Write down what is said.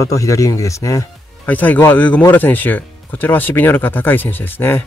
と左ウィングですね。はい、最後はウーゴ・モーラ選手。こちらは守備能力が高い選手ですね。